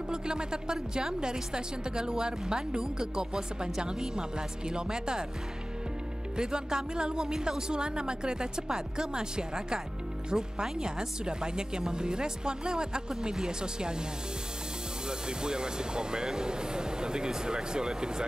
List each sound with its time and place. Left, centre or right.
0.1 s a woman's voice: right
6.3 s a woman's voice: centre
15.0 s a woman's voice: centre